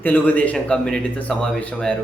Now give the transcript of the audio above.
తెలుగుదేశం కమ్యూనిటీతో సమావేశమయ్యారు.